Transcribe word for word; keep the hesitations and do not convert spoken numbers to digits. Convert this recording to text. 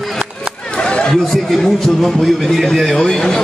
Yo sé que muchos no han podido venir el día de hoy.